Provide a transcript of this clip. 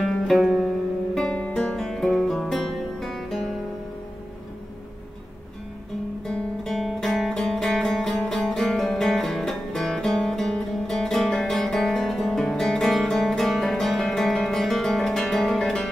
(no speech)